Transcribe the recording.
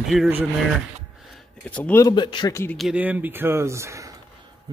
Computers in there. It's a little bit tricky to get in because